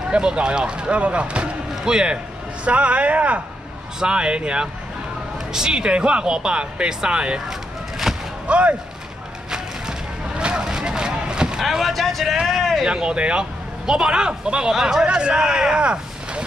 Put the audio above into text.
这无够哟。这无够。几个？三个啊。三个尔，四块换500，卖三个。哎。哎，我这一个。一人五块哦，500啦，500 500。这三个啊。